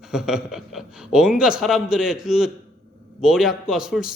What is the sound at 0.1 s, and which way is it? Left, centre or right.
A man's voice, centre.